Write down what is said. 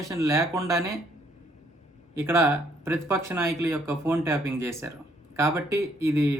లేకుండానే ఇక్కడ ప్రతిపక్ష నాయకుల యొక్క ఫోన్ ట్యాపింగ్ చేశారు. కాబట్టి ఇది